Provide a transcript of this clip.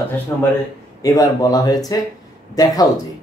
27 নম্বরে এবার বলা হয়েছে দেখাও যে।